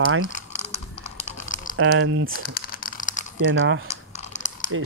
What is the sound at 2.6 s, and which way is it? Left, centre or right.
Tearing, left.